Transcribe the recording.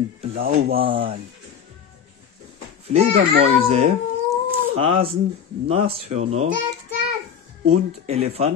Blauwal, Fledermäuse, Hasen, Nashörner und Elefanten.